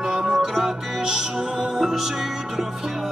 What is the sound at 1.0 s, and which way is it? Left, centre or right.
Music, centre.